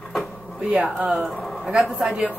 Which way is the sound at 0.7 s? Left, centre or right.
Centre.